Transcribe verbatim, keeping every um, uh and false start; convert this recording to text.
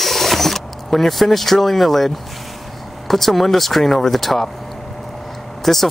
When you're finished drilling the lid, put some window screen over the top. This will